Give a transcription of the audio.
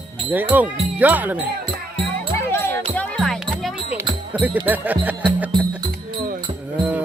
ยายองค์เยอะเลยแม่ เยอะไม่ไหวมันเยอะไม่เป็น เออ